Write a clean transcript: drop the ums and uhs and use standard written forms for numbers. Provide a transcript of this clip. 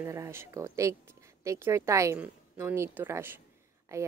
Rush. Go. Take your time. No need to rush. Ayan.